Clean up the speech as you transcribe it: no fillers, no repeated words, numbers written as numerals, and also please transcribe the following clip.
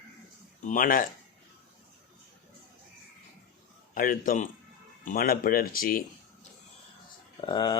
மன அழுத்தம், மனப்பிழற்சி.